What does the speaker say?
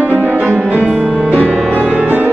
(no speech)